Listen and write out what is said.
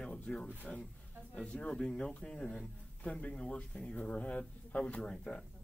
Of 0 to 10, 0 being no pain and then 10 being the worst pain you've ever had, how would you rank that?